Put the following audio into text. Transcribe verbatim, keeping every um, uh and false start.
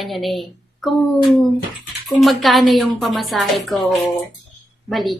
Yun eh. Kung, kung magkano yung pamasahe ko balik.